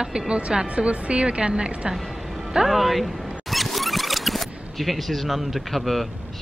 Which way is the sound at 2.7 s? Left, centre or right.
Centre.